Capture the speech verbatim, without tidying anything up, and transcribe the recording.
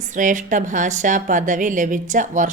ശ്രേഷ്ഠ ഭാഷാ പദവി ലഭിച്ച വർഷം.